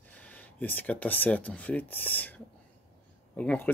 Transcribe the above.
Esse Catasetum Fritz. Alguma coisa.